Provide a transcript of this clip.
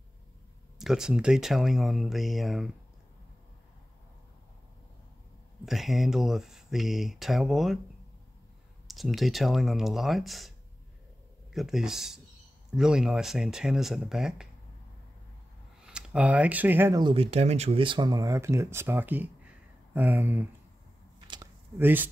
Got some detailing on the handle of the tailboard. Some detailing on the lights. Got these really nice antennas at the back. I actually had a little bit of damage with this one when I opened it, Sparky. These